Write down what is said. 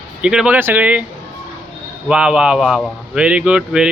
इकडे बघा सगळे. वा वा वा वा, very good, very.